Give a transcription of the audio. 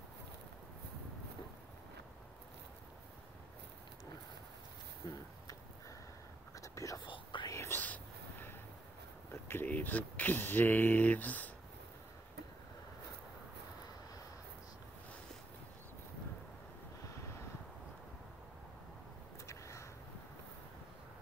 Look at the beautiful graves. The graves, graves.